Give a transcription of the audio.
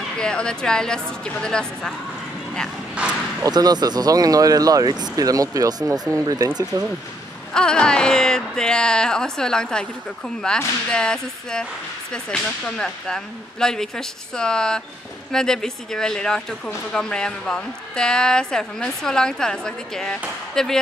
Og det tror jeg er sikker på at det løser seg. Ja. Og til neste sesong, når Larvik spiller mot Byåsen, hvordan blir den situasjonen? Ah, nei, så langt har jeg ikke rukket å komme. Det jeg synes spesielt nok å møte Larvik først, så. Men det blir sikkert veldig rart å komme på gamle hjemmebanen. Det ser jeg for meg, men så langt har jeg sagt ikke. Det blir.